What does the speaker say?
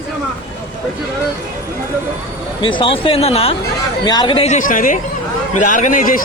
మీ సంస్థ ఏందన్నా? మీ ఆర్గనైజేషన్ అది? మీది ఆర్గనైజేషన్?